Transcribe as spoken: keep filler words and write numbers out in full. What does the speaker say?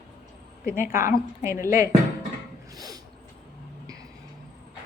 പിന്നെ കാണും അതിനല്ലേ.